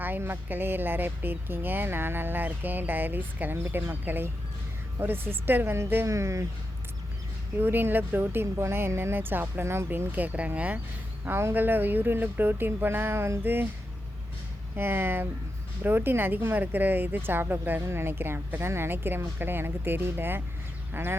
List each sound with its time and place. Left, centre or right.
0.0 s a woman's voice: right
6.1 s speech: right
7.6 s speech: right
11.3 s a woman's voice: right
14.8 s a woman's voice: right